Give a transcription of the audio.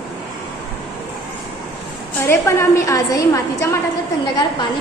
अरे पण आम्ही आजही मातीच्या माठातलं थंडगार पाणी.